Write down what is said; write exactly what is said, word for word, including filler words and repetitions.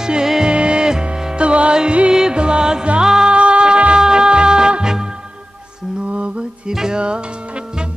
Твои глаза. Снова тебя.